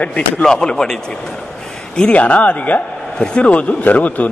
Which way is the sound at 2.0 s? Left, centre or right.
Left.